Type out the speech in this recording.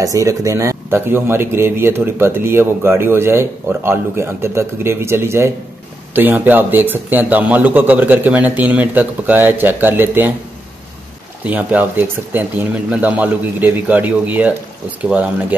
ऐसे ही रख देना है ताकि जो हमारी ग्रेवी है थोड़ी पतली है वो गाढ़ी हो जाए और आलू के अंदर तक ग्रेवी चली जाए। तो यहाँ पे आप देख सकते हैं दम आलू को कवर करके मैंने 3 मिनट तक पकाया है। चेक कर लेते हैं। तो यहाँ पे आप देख सकते हैं 3 मिनट में दम आलू की ग्रेवी गाढ़ी हो गई है। उसके बाद हमने